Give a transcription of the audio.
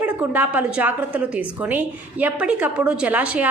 పడకుండా పలు జాగ్రత్తలు తీసుకొని ఎప్పటికప్పుడు జలాశయాల.